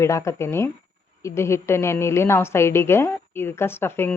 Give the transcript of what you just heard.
ಬಿಡಾಕತ್ತೀನಿ. ಇದು ಹಿಟ್ಟು ನೆನಿಲಿ ನಾವು ಸೈಡಿಗೆ ಇದಕ್ಕೆ ಸ್ಟಫಿಂಗ್.